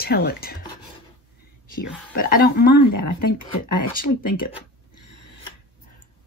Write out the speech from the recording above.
Tell it here, but I don't mind that. I actually think it